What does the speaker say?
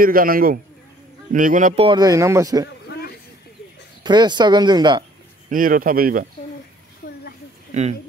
गानांगौ, मेगना पावार जायो ना, होमबासो फ्रेस जागोन जों दा निहिराव थाबायोबा।